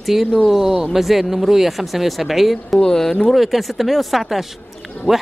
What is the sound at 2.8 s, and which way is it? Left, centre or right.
Speech, centre.